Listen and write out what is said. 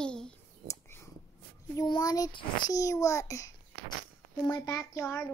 You wanted to see what my backyard.